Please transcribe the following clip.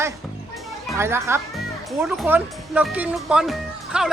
ไปแล้วครับโอ้ทุกคนเรากิ้งลูกบอลเข้า